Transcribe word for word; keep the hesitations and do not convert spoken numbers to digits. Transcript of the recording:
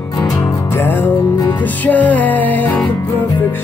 Down with the shine, the perfect.